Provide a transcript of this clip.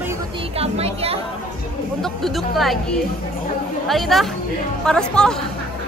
Mengikuti Kak Mike ya untuk duduk lagi. Mari kita panas pol.